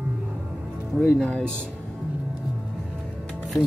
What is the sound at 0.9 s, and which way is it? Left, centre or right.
Speech, centre.